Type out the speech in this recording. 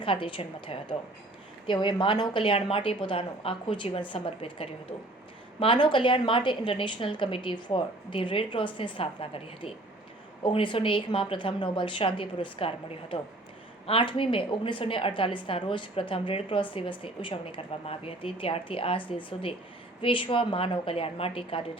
ખાતે જન્મ થયો હતો. તેઓએ માનવ કલ્યાણ માટે પોતાનું આખું જીવન સમર્પિત કર્યું હતું. માનવ કલ્યાણ માટે International Committee for the Red ક્રોસની સ્થાપના કરી હતી. 1901માં પ્રથમ નોબલ શાંતિ પુરસ્કાર મળ્યો હતો. 8મી મે 1948ના રોજ પ્રથમ રેડક્રોસ દિવસની ઉજવણી કરવામાં આવી હતી. ત્યારથી આજ દિન સુધી વિશ્વ માનવ કલ્યાણ માટે કાર્યરત.